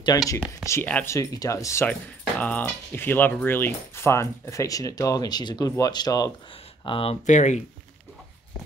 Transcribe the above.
Don't you? She absolutely does. So if you love a really fun, affectionate dog, and she's a good watchdog, very